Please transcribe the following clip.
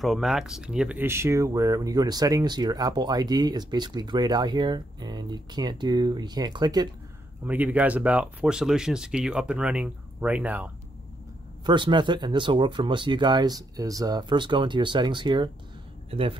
Pro Max and you have an issue where when you go into settings, your Apple ID is basically grayed out here and you can't click it. I'm going to give you guys about 4 solutions to get you up and running right now. First method, and this will work for most of you guys, is first go into your settings here, and then